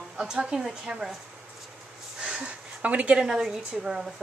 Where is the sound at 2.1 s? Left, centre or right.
Right.